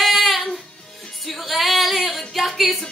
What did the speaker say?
Sur elle, les regards qui se